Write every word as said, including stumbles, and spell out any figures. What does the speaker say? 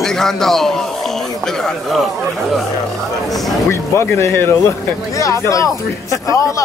Big hundo. Big hundo. We bugging in here though. Look. Yeah, I know. Like three. All up.